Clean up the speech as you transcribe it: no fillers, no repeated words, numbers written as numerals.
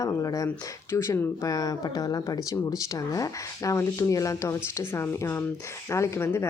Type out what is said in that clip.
அவங்களோட டியூஷன் பட்டவெல்லாம் படித்து முடிச்சிட்டாங்க. நான் வந்து துணியெல்லாம் துவைச்சிட்டு சாமி நாளைக்கு வந்து.